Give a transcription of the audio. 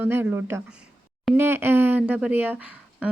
ഉള്ളൂ കേട്ടോ. പിന്നെ എന്താ പറയുക.